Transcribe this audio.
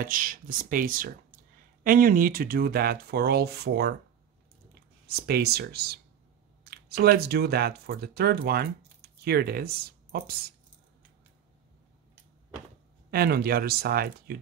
The spacer. And you need to do that for all four spacers. So let's do that for the third one. Here it is. Oops. And on the other side, you